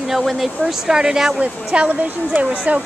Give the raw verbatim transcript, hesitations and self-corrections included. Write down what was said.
You know, when they first started out with televisions, they were so